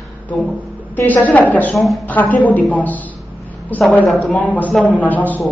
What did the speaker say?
Donc, téléchargez l'application, traquez vos dépenses pour savoir exactement, voici là où mon argent sort.